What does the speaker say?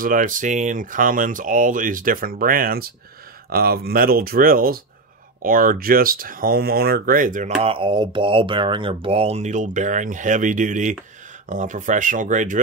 That I've seen, Cummins, all these different brands of metal drills are just homeowner grade. They're not all ball bearing or ball needle bearing, heavy duty, professional grade drills.